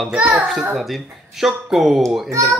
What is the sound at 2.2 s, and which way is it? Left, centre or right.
Speech, right.